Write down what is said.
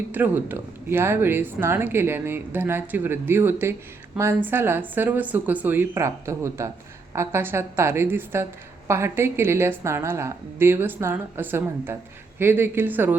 पवित्र होतं. यावेळी स्नान केल्याने धनाची वृद्धी होते. माणसाला सर्व सुखसोयी प्राप्त होतात. आकाशात तारे दिसतात. पहाटे केलेल्या स्नानाला देवस्नान असं म्हणतात. हे देखील सर्व.